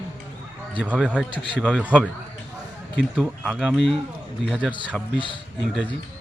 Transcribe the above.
যেভাবে হয় ঠিক সেভাবে হবে, কিন্তু আগামী 2026 ইংরেজি।